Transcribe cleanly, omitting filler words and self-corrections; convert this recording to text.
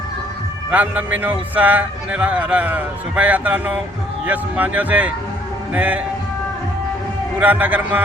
રામનવમીનો ઉત્સાહ અને શોભાયાત્રાનો યશ માન્યો છે ને પૂરા નગરમાં.